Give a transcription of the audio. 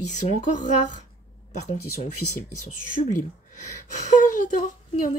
Ils sont encore rares. Par contre, ils sont oufissimes, ils sont sublimes. J'adore, regardez.